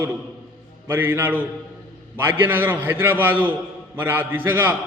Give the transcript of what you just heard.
మరి ఈనాడు భాగ్యనగరం హైదరాబాదు మరి ఆ దిశగా.